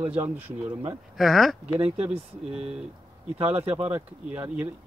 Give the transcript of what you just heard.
Alacağını düşünüyorum ben. Hı hı. Genellikle biz ithalat yaparak yani.